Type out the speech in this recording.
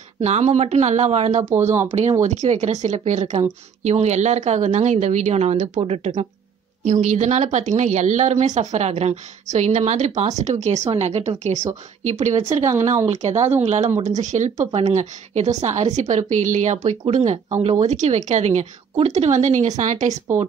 நாம் மட்டும் நல்லா வாழ்ந்தால் போதும் அப்படின்னு ஒதுக்கி வைக்கிற சில பேர் இருக்காங்க. இவங்க எல்லாருக்காக தாங்க இந்த வீடியோ நான் வந்து போட்டுட்ருக்கேன். இவங்க இதனால் பார்த்தீங்கன்னா எல்லாருமே சஃபர் ஆகுறாங்க. ஸோ இந்த மாதிரி பாசிட்டிவ் கேஸோ நெகட்டிவ் கேஸோ இப்படி வச்சுருக்காங்கன்னா அவங்களுக்கு ஏதாவது உங்களால் முடிஞ்ச ஹெல்ப்பு பண்ணுங்கள். ஏதோ அரிசி பருப்பு இல்லையா போய் கொடுங்க, அவங்கள ஒதுக்கி வைக்காதீங்க. கொடுத்துட்டு வந்து நீங்கள் சானிடைஸ்.